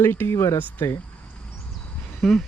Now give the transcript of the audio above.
क्वालिटीवर असते.